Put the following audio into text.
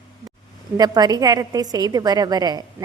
இந்த பரிகாரத்தை செய்து வர வர.